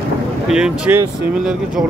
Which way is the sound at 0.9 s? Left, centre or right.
Right.